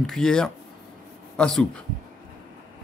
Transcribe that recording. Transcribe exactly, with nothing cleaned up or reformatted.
Une cuillère à soupe.